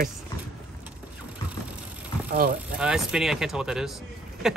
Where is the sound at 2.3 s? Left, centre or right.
Right.